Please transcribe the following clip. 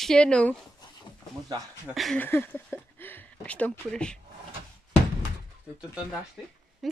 Ještě jednou. Možná. Až tam půjdeš. Teď to tam dáš ty?